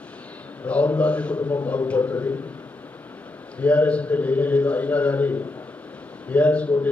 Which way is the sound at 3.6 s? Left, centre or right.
Centre.